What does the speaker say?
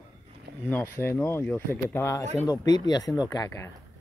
No sé, no, yo sé que estaba haciendo pipi y haciendo caca.